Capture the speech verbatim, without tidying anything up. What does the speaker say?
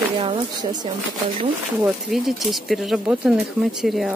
Материалов. Сейчас я вам покажу. Вот, видите, из переработанных материалов.